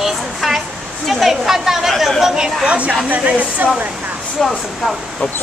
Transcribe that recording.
一直开，就可以看到那个丰原国小的那个正门啊。